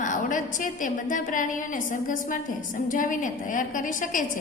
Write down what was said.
આવડત છે તે બધા પ્રાણીઓને સરઘસ માટે સમજાવીને તૈયાર કરી શકે છે.